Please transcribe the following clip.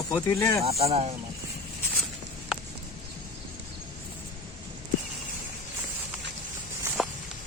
పోతీలే. మాట్లాడ.